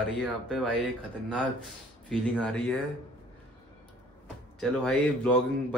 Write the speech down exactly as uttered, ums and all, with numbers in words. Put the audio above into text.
आ रही है यहाँ पे भाई, एक खतरनाक फीलिंग आ रही है। चलो भाई ब्लॉगिंग।